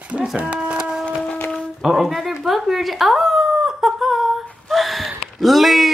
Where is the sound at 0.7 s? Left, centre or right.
Right.